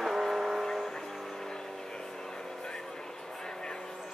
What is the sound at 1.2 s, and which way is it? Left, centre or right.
Train, centre.